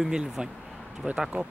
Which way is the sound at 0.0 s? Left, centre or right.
Centre.